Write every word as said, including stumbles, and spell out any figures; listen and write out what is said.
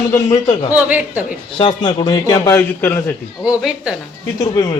अनुदान मिळतं का? हो, भेटतं भेटतं. शासनाकडून हे कॅम्प आयोजित करण्यासाठी? हो, भेटतं ना. किती रुपये मिळतं?